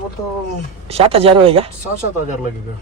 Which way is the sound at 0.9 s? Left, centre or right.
Centre.